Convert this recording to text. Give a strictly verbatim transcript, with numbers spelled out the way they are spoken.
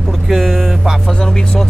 Porque, pá, fazer um vídeo só.